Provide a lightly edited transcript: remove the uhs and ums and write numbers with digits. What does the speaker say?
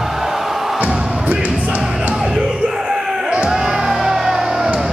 Peace, are you ready?